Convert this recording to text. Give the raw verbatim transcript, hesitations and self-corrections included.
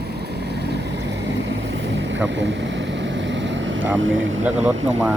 ครับผม ตามนี้แล้วก็รถก็มา